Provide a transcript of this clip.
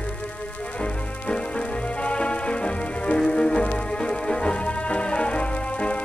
(no speech)